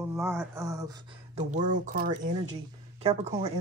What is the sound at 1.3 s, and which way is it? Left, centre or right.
Speech, right.